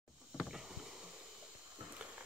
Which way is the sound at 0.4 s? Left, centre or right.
Centre.